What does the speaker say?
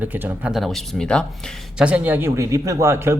이렇게 저는 판단하고 싶습니다. 자세한 이야기 우리 리플과 결.